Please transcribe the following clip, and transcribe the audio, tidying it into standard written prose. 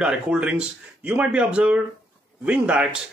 or a cool drinks, you might be observing that